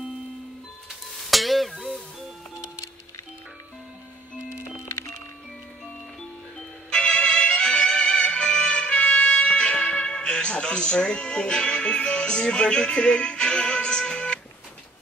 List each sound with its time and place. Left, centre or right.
1.3 s a sound: centre
4.6 s music: left
6.9 s music: centre